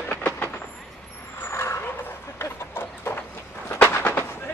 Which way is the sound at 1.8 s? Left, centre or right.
Left.